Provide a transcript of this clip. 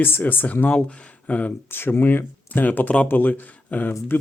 Сигнал, що ми потрапили в біду.